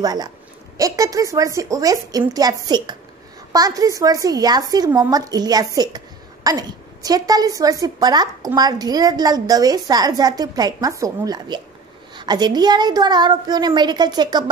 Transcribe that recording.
વાલા, 31 વર્ષીય ઉવેશ ઇમ્તિયાઝ શેખ, 35 વર્ષીય યાસિર મોહમ્મદ ઇલિયાસ શેખ અને 46 વર્ષીય પરાગ કુમાર ધીરજલાલ દવે શારજાથી ફ્લાઇટમાં સોનું લાવ્યા. આજે ડીઆરઆઈ દ્વારા આરોપીઓને મેડિકલ ચેકઅપ.